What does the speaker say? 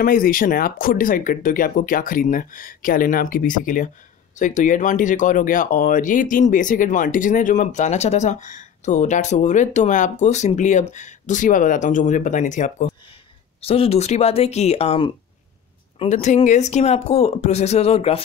Customization है, आप खुद डिसाइड करते हो कि आपको क्या ख़रीदना है, क्या लेना है आपके पीसी के लिए। सो एक तो ये एडवांटेज एक और हो गया, और ये तीन बेसिक एडवांटेजेस हैं जो मैं बताना चाहता था। तो that's over it. तो मैं आपको सिंपली अब दूसरी बात बताता हूँ जो मुझे पता नहीं थी आपको। सो जो दूसरी बात है कि the thing is कि मैं आपको प्रोसेसर्स और ग्राफिक्स।